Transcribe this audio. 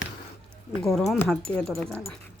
গরম, হাত দিয়ে ধরা যায় না।